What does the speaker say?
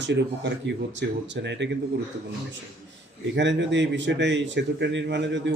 উপকার কি হচ্ছে হচ্ছে না, এটা কিন্তু গুরুত্বপূর্ণ বিষয়। এখানে যদি এই বিষয়টা, এই সেতুটা নির্মাণে যদি